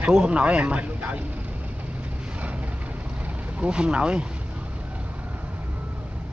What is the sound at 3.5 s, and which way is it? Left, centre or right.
Speech, right.